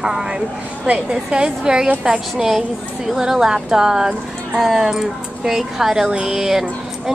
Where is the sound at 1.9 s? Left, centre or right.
Right.